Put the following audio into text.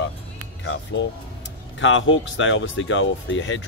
Car floor. Car hooks, they obviously go off the.